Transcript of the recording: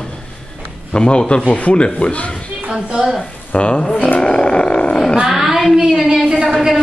Vamos a votar por Funes, pues. Con todo. ¿Ah? Sí. Ay, miren, y ahí está porque no.